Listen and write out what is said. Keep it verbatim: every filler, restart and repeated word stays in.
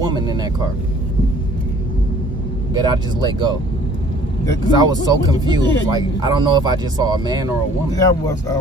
Woman in that car that I just let go. Because I was so confused. Like, I don't know if I just saw a man or a woman. That was a